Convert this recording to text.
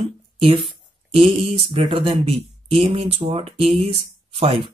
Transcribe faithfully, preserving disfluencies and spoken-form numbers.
If A is greater than B, A means what? A is five.